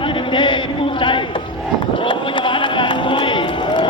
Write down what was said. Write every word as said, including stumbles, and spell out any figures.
ที่หนึ่งเทพภูมิใจ โรงพยาบาลอากาศอำนวย